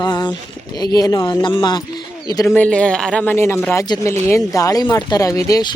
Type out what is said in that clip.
ಏನು ನಮ್ಮ ಇದ್ರ ಮೇಲೆ ಅರಮನೆ, ನಮ್ಮ ರಾಜ್ಯದ ಮೇಲೆ ಏನು ದಾಳಿ ಮಾಡ್ತಾರೆ ವಿದೇಶಿ.